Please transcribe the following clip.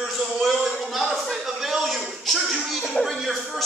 Of oil, it will not avail you. Should you even bring your first